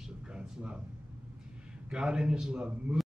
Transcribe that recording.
Of God's love. God in his love